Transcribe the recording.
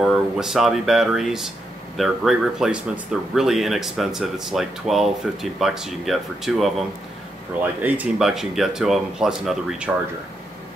Wasabi batteries. They're great replacements. They're really inexpensive. It's like 12, 15 bucks you can get for two of them. For like 18 bucks you can get two of them plus another recharger.